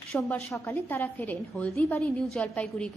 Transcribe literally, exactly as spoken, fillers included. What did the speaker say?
সোমবার সকালে তারা ফেরেন হলদিবাড়ি নিউ জলপাইগুড়ি।